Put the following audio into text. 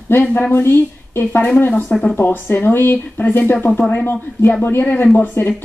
Noi andremo lì e faremo le nostre proposte. Noi per esempio proporremo di abolire i rimborsi elettorali.